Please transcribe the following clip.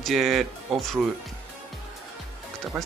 Jet off-road. Aku tak pasti.